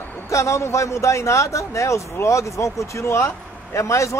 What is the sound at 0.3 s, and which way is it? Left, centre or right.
Speech, left.